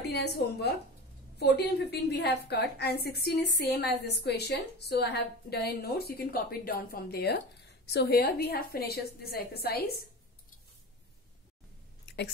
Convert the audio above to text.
13 as homework. 14 and 15 we have cut, and 16 is same as this question. So I have done in notes, you can copy it down from there. So here we have finished this exercise.